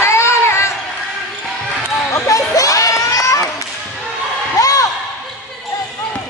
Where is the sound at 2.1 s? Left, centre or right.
Left.